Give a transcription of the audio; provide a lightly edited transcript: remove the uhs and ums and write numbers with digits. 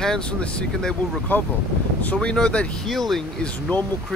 Hands on the sick and they will recover. So we know that healing is normal.